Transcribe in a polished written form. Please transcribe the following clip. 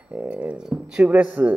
チューブレス。